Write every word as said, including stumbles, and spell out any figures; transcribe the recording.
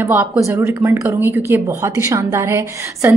वो आपको ज़रूर रिकमेंड करूँगी क्योंकि ये बहुत ही शानदार है। सन।